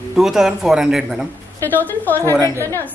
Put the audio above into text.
2400 madam. 2400 లోనే.